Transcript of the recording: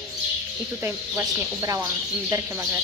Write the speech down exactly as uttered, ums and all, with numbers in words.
I tutaj właśnie ubrałam derkę magnetyczną.